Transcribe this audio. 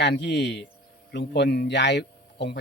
การที่ลุงพลย้ายองค์